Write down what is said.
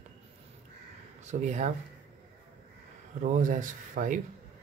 So we have rows as 5.